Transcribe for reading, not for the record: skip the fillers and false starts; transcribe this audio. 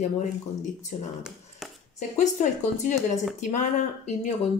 Amore incondizionato. Se questo è il consiglio della settimana, il mio consiglio.